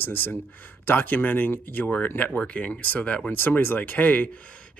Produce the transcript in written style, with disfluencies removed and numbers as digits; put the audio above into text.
Business and documenting your networking so that when somebody's like, hey,